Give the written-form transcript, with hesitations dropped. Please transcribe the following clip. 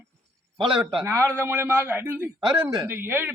மலை விட்டார். நாரத மூலமாக அறிந்து அறிந்து இந்த 7.